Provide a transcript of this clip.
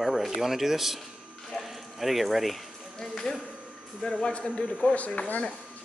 Barbara, do you want to do this? Yeah. I gotta get ready. Yeah, you do. You better watch them do the course so you learn it.